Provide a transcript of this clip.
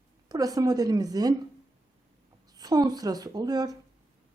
Burası modelimizin son sırası oluyor.